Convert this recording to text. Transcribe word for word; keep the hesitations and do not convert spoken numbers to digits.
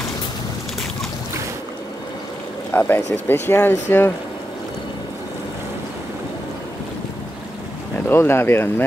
Ah ben c'est spécial ça. Un drôle d'environnement.